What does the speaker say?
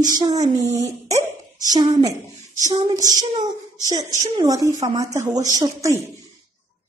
شامل. شامل شنو الوظيفة مالته؟ هو الشرطي.